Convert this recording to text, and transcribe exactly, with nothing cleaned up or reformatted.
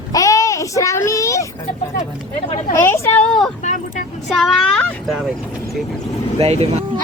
ए श्रावणी, ए श्रावू, श्रावा. जायले.